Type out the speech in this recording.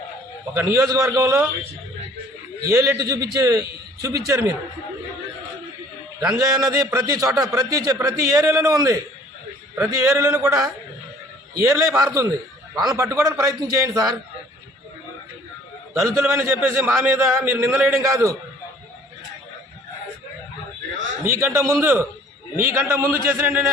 ఒక నియోజకవర్గంలో ఏలెట్టు చూపించారు మీరు. గంజాయి అన్నది ప్రతి చోట ప్రతి ఏరియాలోనూ ఉంది. ప్రతి ఏరియాలోనూ కూడా ఏర్లై పారుతుంది. వాళ్ళని పట్టుకోవడానికి ప్రయత్నం చేయండి సార్. దళితులమని చెప్పేసి మా మీద మీరు నిందలేయడం కాదు. మీకంటే ముందు చేసిన.